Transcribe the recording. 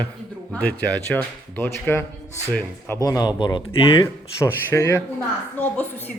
І друга. Дитяча, дочка, син. Або наоборот. І що ще є? У нас, ну або сусід.